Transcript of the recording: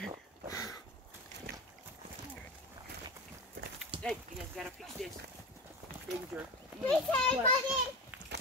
Hey, you guys gotta fix this. Danger.